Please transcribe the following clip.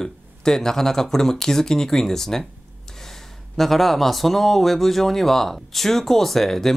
ってなかなかこれも気づきにくいんですね。だから、そのウェブ上には中高生で。